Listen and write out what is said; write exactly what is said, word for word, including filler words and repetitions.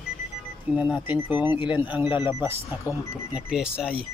Tingnan natin kung ilan ang lalabas na, na P S I.